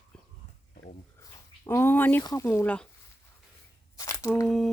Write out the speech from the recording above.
ชะอม อ๋อ อันนี้คอกหมูเหรอ อ๋อ